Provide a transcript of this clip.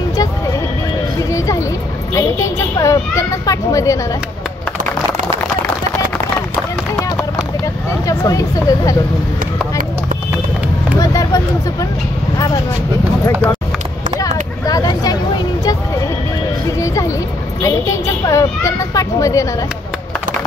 त्यांच्याच विजयी झाली आणि त्यांनाच पाठिंबा देणार आहे. त्यांचाही आभार मानते का त्यांच्यामुळे हे सगळं झालं आणि मतदार बंधूंचं पण आभार मानते. दादांच्या आणि वहिनींच्याच विजयी झाली आणि त्यांनाच पाठिंबा देणार आहे.